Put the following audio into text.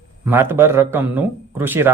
માતબર રકમનું કૃષિ.